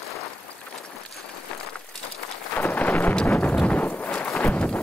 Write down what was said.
(no speech)